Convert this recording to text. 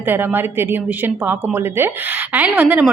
தர மாதிரி தெரியும் விஷன் பார்க்கும் பொழுது. அண்ட் வந்து நம்ம.